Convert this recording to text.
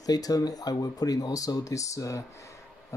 Later I will put in also this.